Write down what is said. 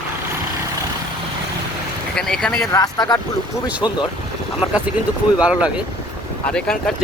এখানে যে রাস্তাঘাটগুলো খুবই সুন্দর, আমার কাছে কিন্তু খুবই ভালো লাগে। আর এখানকার।